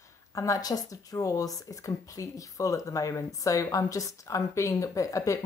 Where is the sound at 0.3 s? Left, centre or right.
Left.